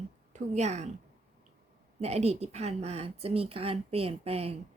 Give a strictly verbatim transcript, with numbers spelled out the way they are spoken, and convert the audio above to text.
ทุกอย่าง ในอดีตที่ผ่านมาจะมีการเปลี่ยนแปลง